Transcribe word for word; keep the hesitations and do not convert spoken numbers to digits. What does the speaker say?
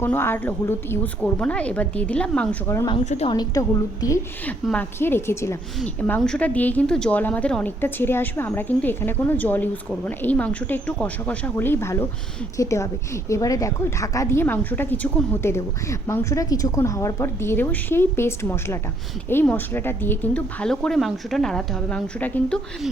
কোনো আর হলুদ ইউজ করব না। এবার দিয়ে দিলাম মাংস, কারণ মাংসতে অনেকটা হলুদ দিয়েই মাখিয়ে রেখেছিলাম। মাংসটা দিয়েই কিন্তু জল আমাদের অনেকটা ছেড়ে আসবে, আমরা কিন্তু এখানে কোনো জল ইউজ করব না। এই মাংসটা একটু কষা কষা হলেই ভালো খেতে হবে। এবারে দেখো ঢাকা দিয়ে মাংসটা কিছুক্ষণ হতে দেবো। মাংসটা কিছুক্ষণ হওয়ার পর দিয়ে দেবো সেই পেস্ট মশলাটা। এই মশলাটা দিয়ে কিন্তু ভালো করে মাংসটা নাড়াতে হবে। মাংসটা কিন্তু।